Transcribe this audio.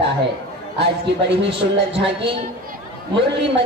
है। आज की बड़ी ही सुंदर झांकी मुरली।